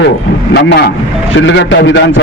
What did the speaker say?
ನಮ್ಮ ಶಿಡ್ಲಘಟ್ಟ ವಿಧಾನಸಭಾ.